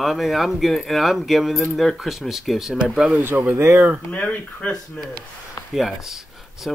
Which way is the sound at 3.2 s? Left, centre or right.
Right.